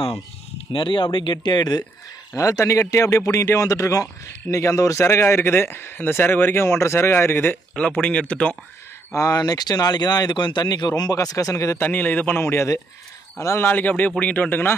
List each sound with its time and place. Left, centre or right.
1.3 s speech: left
2.3 s a man's voice: left
5.0 s speech: left
7.7 s a man's voice: centre
9.1 s speech: left
9.4 s speech: left
11.8 s a man's voice: left
13.6 s a man's voice: left